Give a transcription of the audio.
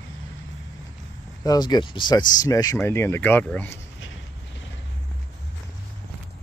That was good, besides smashing my knee in the guardrail.